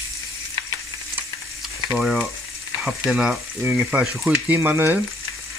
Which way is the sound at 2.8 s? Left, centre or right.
Centre.